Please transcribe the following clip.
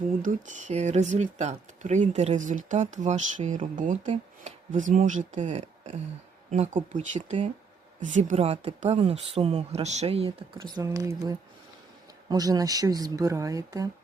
Будуть результат, прийде результат вашої роботи, ви зможете накопичити, зібрати певну суму грошей, я так розумію, ви, може, на щось збираєте.